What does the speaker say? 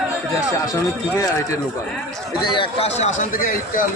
এটা আসছে আসামের থেকে আর এটা লোকাল। এই যে একটা আসছে আসাম থেকে, এইটা।